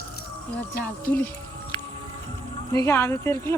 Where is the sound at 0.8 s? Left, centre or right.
Centre.